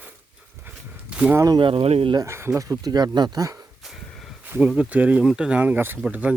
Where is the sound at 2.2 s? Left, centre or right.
Right.